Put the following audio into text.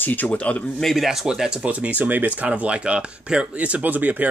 Teacher with other, maybe that's what that's supposed to mean. So maybe it's kind of like it's supposed to be a